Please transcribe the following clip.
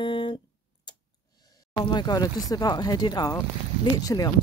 Oh my god, I just about headed out. Literally, I'm